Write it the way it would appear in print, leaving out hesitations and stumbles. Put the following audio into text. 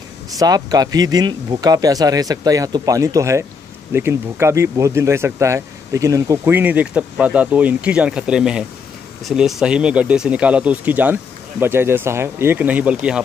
सांप काफ़ी दिन भूखा प्यासा रह सकता है, यहाँ तो पानी तो है लेकिन भूखा भी बहुत दिन रह सकता है, लेकिन उनको कोई नहीं देख पाता तो इनकी जान खतरे में है। इसलिए सही में गड्ढे से निकाला तो उसकी जान बचाए जैसा है। एक नहीं बल्कि यहाँ।